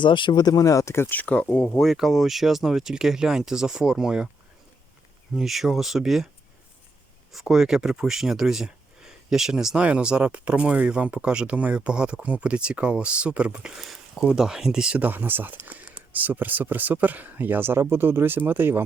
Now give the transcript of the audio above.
Завжди буде мене, а така чка. Ого, яка величезна, ви тільки гляньте за формою. Нічого собі. В кого яке припущення, друзі? Я ще не знаю, але зараз промою і вам покажу. Думаю, багато кому буде цікаво. Супер. Куда? Іди сюди, назад. Супер, супер, супер. Я зараз буду, друзі, мити і вам.